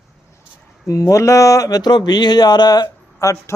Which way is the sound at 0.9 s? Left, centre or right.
Left.